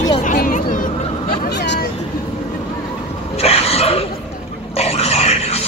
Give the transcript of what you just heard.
Titel.